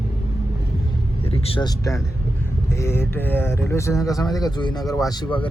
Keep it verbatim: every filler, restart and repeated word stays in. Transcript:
रिक्षा stand. हे railway station कसं माहिती आहे का, जुईनगर, वाशी वगैरे.